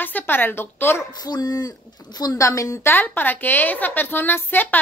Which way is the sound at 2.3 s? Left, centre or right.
Left.